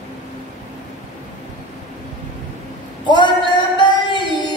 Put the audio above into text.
قد.